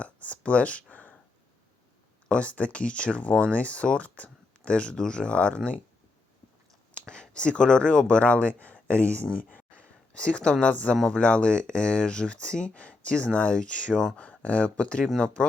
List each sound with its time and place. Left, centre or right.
0.0 s a sound: left
2.2 s speech: left
7.1 s speech: centre
10.9 s speech: centre
11.2 s speech: left
15.0 s speech: centre